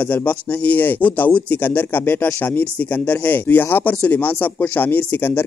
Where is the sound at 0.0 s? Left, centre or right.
Left.